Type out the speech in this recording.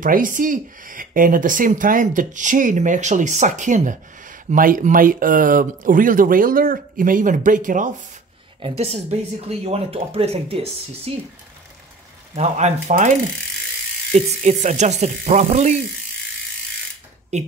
Pricey, and at the same time the chain may actually suck in my real derailleur. It may even break it off. And this is basically, you want it to operate like this, you see? Now I'm fine. It's adjusted properly. It